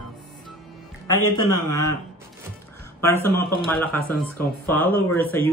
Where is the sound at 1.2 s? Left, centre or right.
Left.